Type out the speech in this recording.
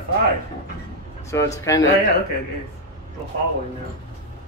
Side. So it's kind of. Oh yeah, look at it. It's a little hallway now.